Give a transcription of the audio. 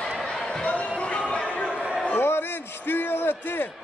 O Arin, shtyj edhe ti!